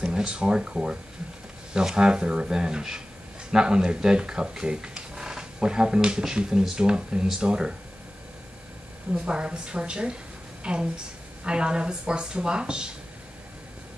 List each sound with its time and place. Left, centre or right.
0.0 s speech: centre
9.1 s a woman's voice: right